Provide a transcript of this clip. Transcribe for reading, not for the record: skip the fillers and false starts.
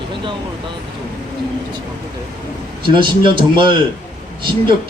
지난 10년 정말 힘겹게.